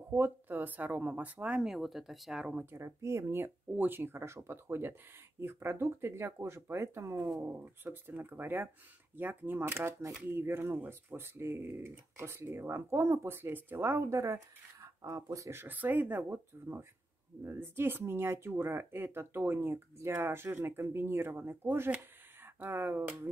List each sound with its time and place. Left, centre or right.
0.1 s speech: right
1.6 s speech: centre
2.6 s speech: right
7.4 s speech: right
15.5 s speech: right